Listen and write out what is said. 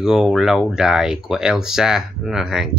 Lego lâu đài của Elsa, nó là hàng.